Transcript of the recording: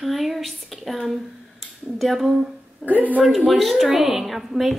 Entire double one string. I've made.